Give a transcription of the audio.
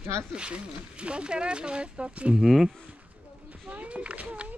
¿Cuál será todo esto aquí?